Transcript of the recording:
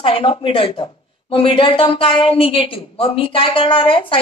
Sign of middle term. Mug middle term काय आहे? Negative. मग मी काय करणार आहे?